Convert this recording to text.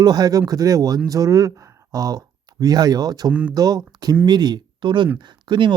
하여금 그들의 원조를 위하여 좀 더 긴밀히 또는 끊임없이.